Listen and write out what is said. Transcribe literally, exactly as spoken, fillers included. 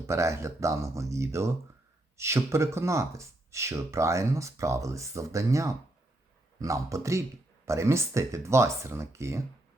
Перегляд даного відео, щоб переконатись, що ви правильно справились з завданням. Нам потрібно перемістити два сірники.